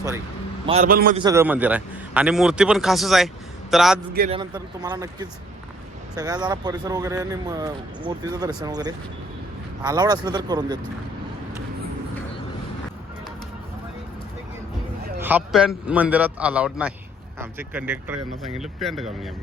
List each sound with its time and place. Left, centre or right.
0.7 s a man's voice: right
1.2 s a man's voice: centre
4.3 s speech: centre
15.2 s a man's voice: centre